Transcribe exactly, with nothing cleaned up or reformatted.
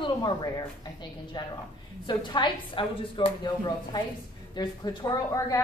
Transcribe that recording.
A little more rare, I think, in general. So types, I will just go over the overall types. There's clitoral orgasm.